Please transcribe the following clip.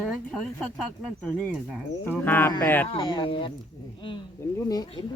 เห็นชัดๆมันตัวนี้นะตัว 58 เห็นอยู่นี่เห็น